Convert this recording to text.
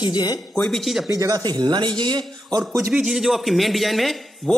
चीजें हैं, कोई भी चीज अपनी जगह से हिलना नहीं चाहिए और कुछ भी चीजें जो आपकी मेन डिजाइन में है वो।